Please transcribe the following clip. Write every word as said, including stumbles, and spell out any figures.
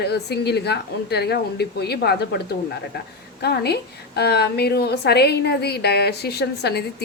సింగిల్గా, ఒంటరిగా ఉండిపోయి బాధపడుతూ ఉన్నారట. కానీ మీరు సరైనది డెసిషన్స్ అనేది.